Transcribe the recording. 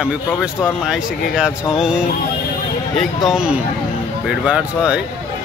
हामी प्रवेशद्वारमा आइसकेका छौँ। एकदम भिडभाड छ है।